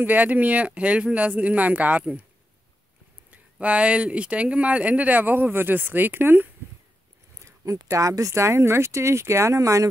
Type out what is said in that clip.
Und werde mir helfen lassen in meinem Garten. Weil ich denke mal, Ende der Woche wird es regnen. Und bis dahin möchte ich gerne meine